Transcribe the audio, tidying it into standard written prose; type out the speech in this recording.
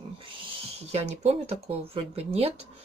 Я не помню такого, вроде бы нет.